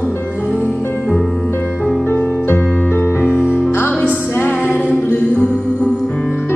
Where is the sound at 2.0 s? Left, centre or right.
Left.